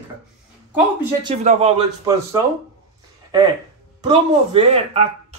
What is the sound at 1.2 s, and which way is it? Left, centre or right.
Speech, centre.